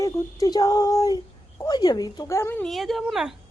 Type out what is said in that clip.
ঘুরতে যাই। কই যাবি? তোকে আমি নিয়ে যাব না।